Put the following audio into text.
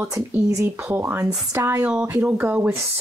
It's an easy pull on style. It'll go with